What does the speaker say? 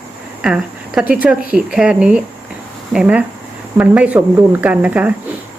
อ่ะถ้า teacher ขีดแค่นี้ เห็นไหมมันไม่สมดุลกันนะคะ